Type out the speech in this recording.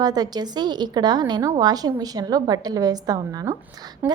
తర్వాత వచ్చేసి ఇక్కడ నేను వాషింగ్ మిషన్లో బట్టలు వేస్తూ ఉన్నాను. ఇంకా.